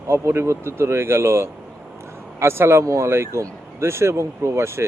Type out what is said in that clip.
অপরিবর্তিত রয়ে গেল। আসসালামু আলাইকুম। দেশে এবং প্রবাসে।